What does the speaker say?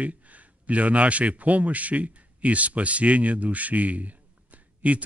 Для нашей помощи и спасения души.